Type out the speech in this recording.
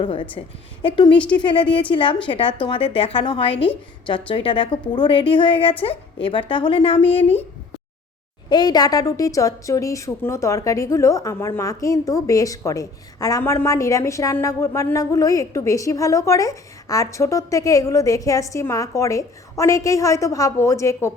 হয়েছে। একটু মিষ্টি ফেলে দিয়েছিলাম, সেটা তোমাদের দেখানো হয়নি। চচ্চড়িটা দেখো পুরো রেডি হয়ে গেছে। এবার তাহলে নামিয়ে নিই। এই ডাটা ডুটি চচ্চড়ি শুকনো তরকারিগুলো আমার মা কিন্তু বেশ করে। আর আমার মা নিরামিষ রান্নাবান্নাগুলোই একটু বেশি ভালো করে। আর ছোটোর থেকে এগুলো দেখে আসছি মা করে। অনেকেই হয়তো ভাবো যে।